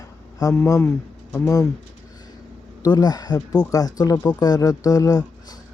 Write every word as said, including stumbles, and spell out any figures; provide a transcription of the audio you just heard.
Hamam hamam. Tola poka tola poka र तल।